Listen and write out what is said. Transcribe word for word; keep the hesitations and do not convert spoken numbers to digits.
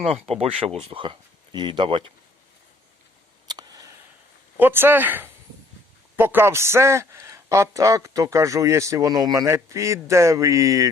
Побольше воздуха їй давати. Оце поки все. А так, то кажу, якщо воно в мене піде і.